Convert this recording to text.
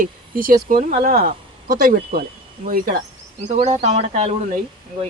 తీసేసుకొని మళ్ళీ కొత్తవి పెట్టుకోవాలి. ఇంకో ఇక్కడ ఇంకా కూడా టమాటా కాయలు కూడా ఉన్నాయి. ఇంకో.